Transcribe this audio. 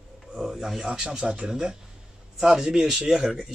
Yani akşam saatlerinde sadece bir ışığı yakarak.